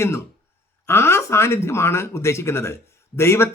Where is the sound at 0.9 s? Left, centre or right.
Left.